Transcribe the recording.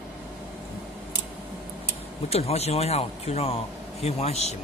我们正常情况下就让循环洗。